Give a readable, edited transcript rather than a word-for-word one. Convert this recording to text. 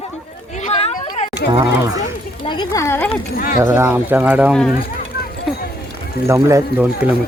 हां. लगेच जाणार आहे. तर आमच्या मॅडम दमले आहेत 2 किलोमीटर.